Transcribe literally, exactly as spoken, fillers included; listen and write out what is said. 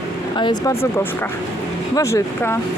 A jest bardzo gorzka. Warzywka.